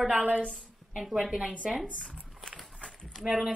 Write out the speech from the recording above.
$4.29. Meron na.